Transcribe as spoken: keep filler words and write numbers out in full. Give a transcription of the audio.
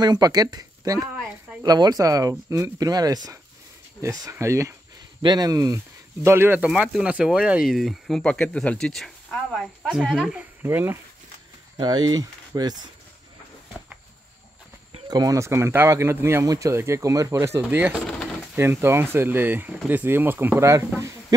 Un paquete, tenga. Ah, la bolsa, primero esa. Esa, ahí ve. Vienen dos libras de tomate, una cebolla y un paquete de salchicha. Ah, vaya. Pasa uh-huh. Adelante. Bueno, ahí pues, como nos comentaba que no tenía mucho de qué comer por estos días, entonces le decidimos comprar.